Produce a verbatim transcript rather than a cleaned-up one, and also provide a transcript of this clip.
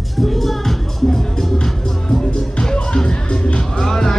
好，来。